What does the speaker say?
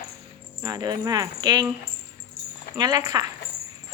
เดินมาเก่ง งั้นแหละค่ะ